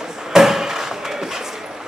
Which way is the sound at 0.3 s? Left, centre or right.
Centre.